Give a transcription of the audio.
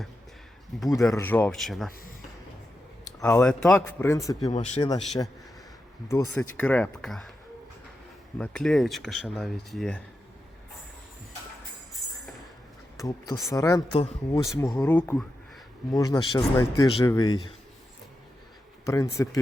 Буде ржавчина. Але так, в принципі, машина ще досить крепка. Наклеєчка ще навіть є. Тобто Соренто 8-го року можна ще знайти живий. В принципі,